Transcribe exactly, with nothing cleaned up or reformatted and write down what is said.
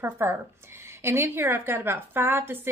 prefer. And in here I've got about five to six.